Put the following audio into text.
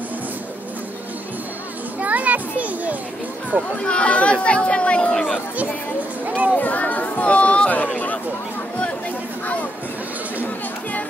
Ăla ce e? Coca.